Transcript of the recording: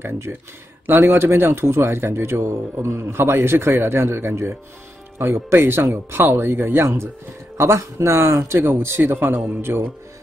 感觉。那另外这边这样凸出来，感觉就好吧，也是可以了，这样子的感觉啊，有背上有炮的一个样子，好吧。那这个武器的话呢，我们就。